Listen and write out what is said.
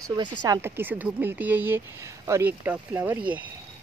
सुबह से शाम तक किसे धूप मिलती है ये। और एक डॉग फ्लावर ये है।